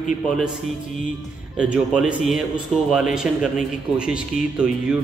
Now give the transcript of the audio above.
की पॉलिसी की जो पॉलिसी है उसको वायलेशन करने की कोशिश की तो।